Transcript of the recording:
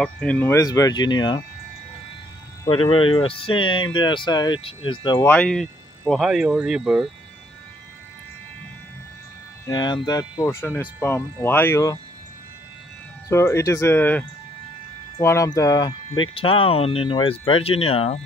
In West Virginia. Whatever you are seeing there side is the Ohio River, and that portion is from Ohio. So it is a one of the big town in West Virginia.